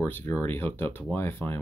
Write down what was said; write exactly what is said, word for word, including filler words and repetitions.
Of course, if you're already hooked up to Wi-Fi.